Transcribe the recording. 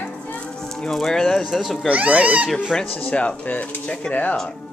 You want to wear those? Those will go great with your princess outfit. Check it out.